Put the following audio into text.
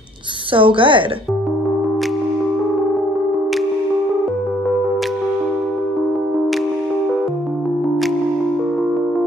So good.